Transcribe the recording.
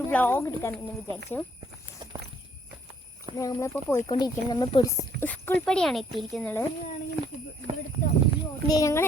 Vlog എടുക്കാമെന്ന് വിചാരിച്ചു. നമ്മളിപ്പോൾ പോയിക്കൊണ്ടിരിക്കുന്നത്, നമ്മളിപ്പോൾ സ്കൂൾ പടിയാണ് എത്തിയിരിക്കുന്നത്. ഞങ്ങൾ.